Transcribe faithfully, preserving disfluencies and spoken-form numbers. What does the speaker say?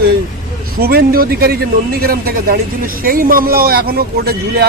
শুভেন্দু অধিকারী যে নন্দীগ্রাম থেকে দাঁড়িয়েছিল, সেই মামলাও এখনো কোর্টে ঝুলে।